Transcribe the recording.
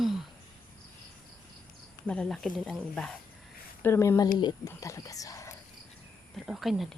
Malalaki din ang iba. Pero may maliliit din talaga siya. Pero okay na din.